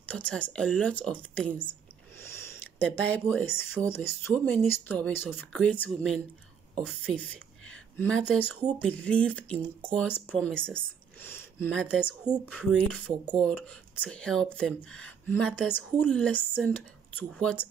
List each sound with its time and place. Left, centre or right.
0.1 s speech: centre
2.2 s a sound: centre
3.0 s speech: centre
8.5 s speech: centre
8.8 s speech: centre